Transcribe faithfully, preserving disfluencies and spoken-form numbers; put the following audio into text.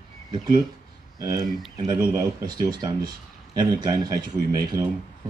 De club. Um, en daar wilden wij ook bij stilstaan, dus hebben we een kleinigheidje voor u meegenomen.